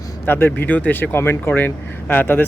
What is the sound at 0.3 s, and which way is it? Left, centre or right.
Speech, left.